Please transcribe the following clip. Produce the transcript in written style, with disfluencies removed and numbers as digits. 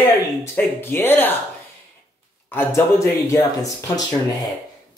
Dare you to get up. I double dare you get up and punched her in the head.